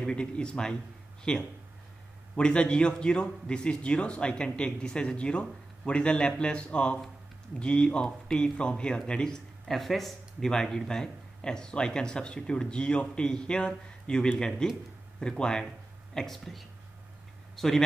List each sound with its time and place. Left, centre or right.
0.0 s a man's voice: centre
9.8 s a man's voice: centre